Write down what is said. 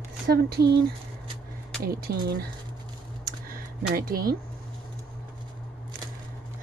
17, 18, 19.